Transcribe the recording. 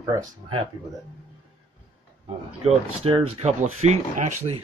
Impressed. I'm happy with it. Go up the stairs a couple of feet. Actually,